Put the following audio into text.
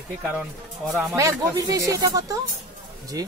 কারণ ওরা আমাদের গভীর বেশি। এটা কত? জি।